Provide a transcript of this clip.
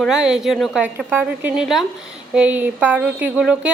এই জন্য কয়েকটা পাউরুটি নিলাম। এই পাউরুটিগুলোকে